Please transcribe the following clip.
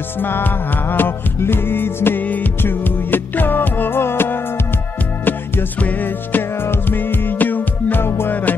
Smile leads me to your door. Your switch tells me you know what I